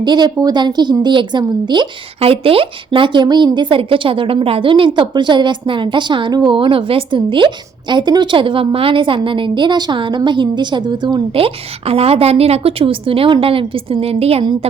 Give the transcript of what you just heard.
రేపు దానికి హిందీ ఎగ్జామ్ ఉంది. అయితే నాకేమో హిందీ సరిగ్గా చదవడం రాదు, నేను తప్పులు చదివేస్తున్నానంట. షాను ఓ నవ్వేస్తుంది. అయితే నువ్వు చదువమ్మా అనేసి అన్నానండి. నా షానమ్మ హిందీ చదువుతూ ఉంటే అలా దాన్ని నాకు చూస్తూనే ఉండాలనిపిస్తుంది అండి. ఎంత